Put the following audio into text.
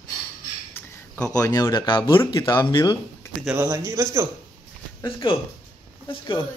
Kokonya udah kabur, kita ambil, kita jalan lagi. Let's go. Let's go. Let's go.